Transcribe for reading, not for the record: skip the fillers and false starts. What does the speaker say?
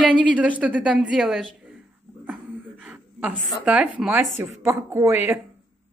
Я не видела, что ты там делаешь. Оставь Масю в покое.